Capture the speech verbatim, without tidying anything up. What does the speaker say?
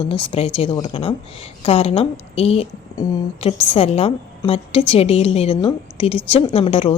ഒന്ന് സ്പ്രേ ചെയ്ത് കൊടുക്കണം. കാരണം ഈ ട്രിപ്സ് എല്ലാം മറ്റ് ചെടിയിൽ നിന്നും തിരിച്ചും നമ്മുടെ റോസ്.